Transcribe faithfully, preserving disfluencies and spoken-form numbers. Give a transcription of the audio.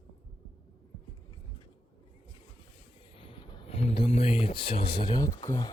До неї ця зарядка.